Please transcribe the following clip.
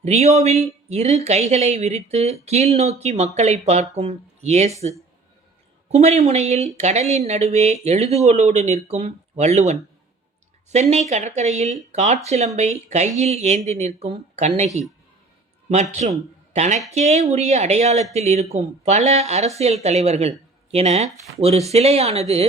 ரியோவில் இரு கைகளை விரித்து கீழ்நோக்கி மக்களை பார்க்கும் இயேசு, குமரிமுனையில் கடலின் நடுவே எழுதுகோளோடு நிற்கும் வள்ளுவன், சென்னை கடற்கரையில் காற்சிலம்பை கையில் ஏந்தி நிற்கும் கண்ணகி மற்றும் தனக்கே உரிய அடையாளத்தில் இருக்கும் பல அரசியல் தலைவர்கள் என ஒரு சிலையானது.